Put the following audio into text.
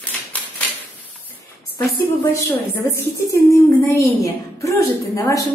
Спасибо большое за восхитительные мгновения, прожитые на вашем